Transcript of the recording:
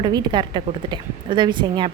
வீட்டுக்காரர்கிட்ட கொடுத்துட்டேன், உதவி செய்யுங்க.